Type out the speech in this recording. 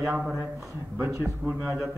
यहाँ पर है, बच्चे स्कूल में आ जाते।